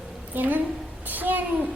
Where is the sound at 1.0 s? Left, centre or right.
Right.